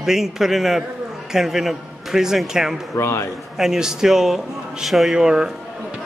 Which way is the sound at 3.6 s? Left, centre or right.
Centre.